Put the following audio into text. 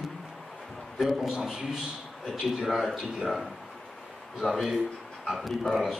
d'un consensus, etc., etc. Vous avez appris par la